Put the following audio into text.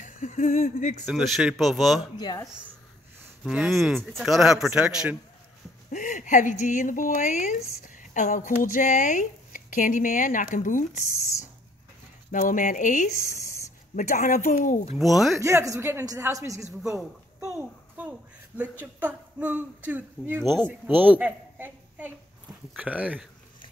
In the shape of a... Yes. Yes, it's a gotta have protection. Heavy D and the Boys, LL Cool J, Candyman, Knockin' Boots, Mellow Man Ace, Madonna Vogue. What? Yeah, because we're getting into the house music. It's Vogue, Vogue, Vogue. Let your body move to the music. Whoa, whoa. Hey, hey, hey. Okay.